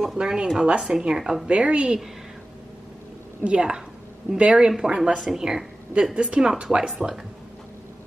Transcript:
Learning a lesson here, a very, yeah, very important lesson here. This came out twice, look.